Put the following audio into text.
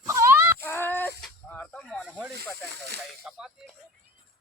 માર તો મોનહોડી પતંગ હતા એ કપાતી છે.